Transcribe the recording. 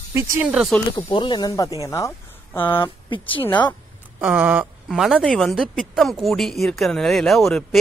பிச்சின்ற சொல்லுக்கு பொருள் என்னன்னு பார்த்தீங்கன்னா, பிச்சினா மனதை வந்து பித்தம் கூடி இருக்கிற நிலையில ஒரு